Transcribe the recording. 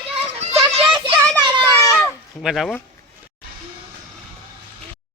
Sa fiesta na! Madama?